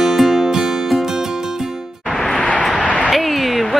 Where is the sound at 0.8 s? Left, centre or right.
Centre.